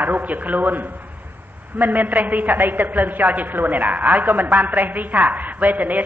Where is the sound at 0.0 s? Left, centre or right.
Right.